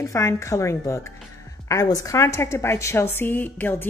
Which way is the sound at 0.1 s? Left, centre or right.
Centre.